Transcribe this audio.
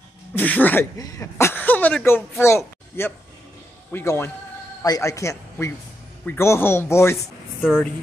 Right. I'm gonna go broke. Yep. We going. I can't. We going home, boys. 30.